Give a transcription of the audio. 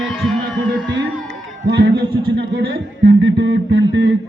Chinnakodur team. Point goes to Chinnakodur. 22-20.